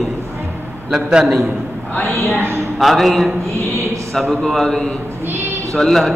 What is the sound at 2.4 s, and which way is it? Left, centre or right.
Speech, right.